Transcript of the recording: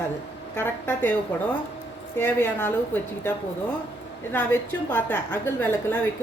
கரெக்டாக தேவைப்படும். தேவையான அளவுக்கு வச்சுக்கிட்டா போதும். நான் வச்சும் பார்த்தேன், அகல் விளக்கெல்லாம் வைக்க.